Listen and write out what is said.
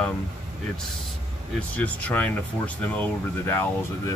It's just trying to force them over the dowels at this.